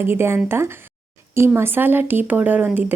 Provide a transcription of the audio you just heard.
ಆಗಿದೆ ಅಂತ. ಈ ಮಸಾಲ ಟೀ ಪೌಡರ್ ಒಂದಿದ್ರೆ.